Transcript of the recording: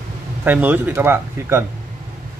Thay mới cho các bạn khi cần.